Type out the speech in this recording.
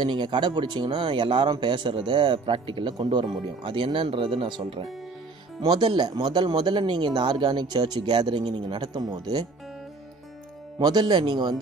நீங்கள் கடைப்பிடிச்சிங்கன்னா எல்லாரும் பேசுகிறத ப்ராக்டிக்கலில் கொண்டு வர முடியும். அது என்னன்றது நான் சொல்கிறேன். முதல்ல நீங்கள் இந்த ஆர்கானிக் சர்ச் கேதரிங்கை நீங்கள் நடத்தும் போது முதல்ல நீங்கள் வந்து